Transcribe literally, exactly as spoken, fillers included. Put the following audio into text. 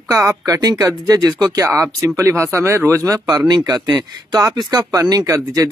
का आप कटिंग कर दीजिए, जिसको कि आप सिंपली भाषा में रोज में पर्निंग कहते हैं। तो आप इसका पर्निंग कर दीजिए।